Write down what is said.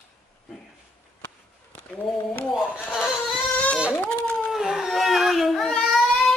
Igen.